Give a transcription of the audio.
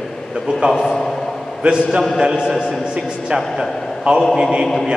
The book of Wisdom tells us in 6th chapter how we need to be.